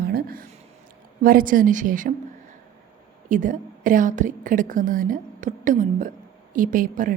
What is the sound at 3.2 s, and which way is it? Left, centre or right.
A woman's voice, right.